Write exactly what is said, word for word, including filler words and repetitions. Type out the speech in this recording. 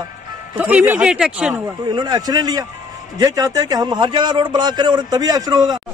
तो, तो immediate action हुआ। तो इन्होंने एक्शन लिया। ये चाहते हैं कि हम हर जगह रोड ब्लॉक करें और तभी एक्शन होगा।